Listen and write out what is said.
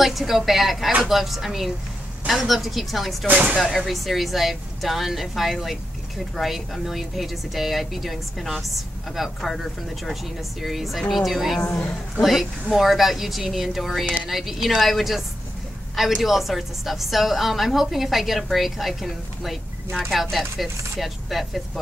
Like to go back. I would love to, I mean, I would love to keep telling stories about every series I've done. If I could write a million pages a day, I'd be doing spin-offs about Carter from the Georgina series. I'd be doing more about Eugenie and Dorian. I'd be, you know, I would do all sorts of stuff. So I'm hoping if I get a break, I can knock out that fifth sketch, that fifth book.